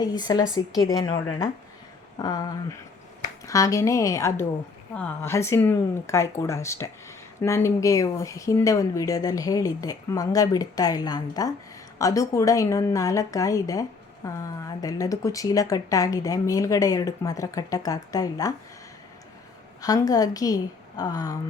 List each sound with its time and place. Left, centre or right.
0.0 s speech: centre
19.8 s speech: centre